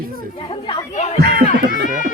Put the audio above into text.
있어요?